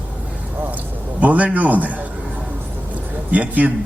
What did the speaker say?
Були люди, які